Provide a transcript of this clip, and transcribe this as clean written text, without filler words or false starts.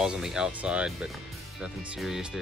On the outside, but nothing serious there.